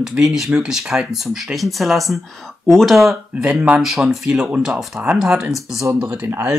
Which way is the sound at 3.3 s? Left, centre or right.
Centre.